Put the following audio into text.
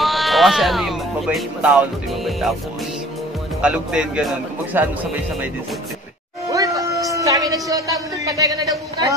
O kasi ano yung mabait na tao na ito, yung mabait tapos kalug din ganun. Kumbaga sa ano, sabay-sabay din sa trip eh. Uy, sabi ng shota mo, patay ka na daw bukas.